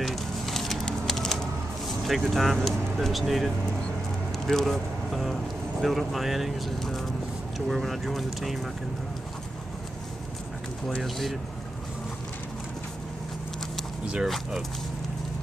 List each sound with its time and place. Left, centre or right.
0.0 s a sound: centre
2.0 s speech: centre
11.0 s speech: centre
14.2 s speech: centre